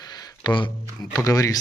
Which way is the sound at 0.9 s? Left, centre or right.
Left.